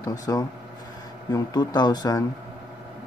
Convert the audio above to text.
So, yung 2,000.